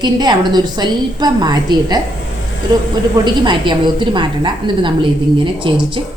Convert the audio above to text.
നെക്കിന്റെ അവിടെ നിന്ന് ഒരു സ്വല്പം മാറ്റിയിട്ട് ഒരു പൊടിക്ക് മാറ്റിയാൽ മതി, ഒത്തിരി മാറ്റണ്ട. എന്നിട്ട് നമ്മൾ ഇതിങ്ങനെ ചെരിച്ച്.